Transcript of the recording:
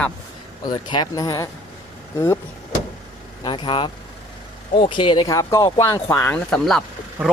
เปิด cab นะฮะ กึ๊บ นะครับ โอเคนะครับ ก็กว้างขวางนะสำหรับ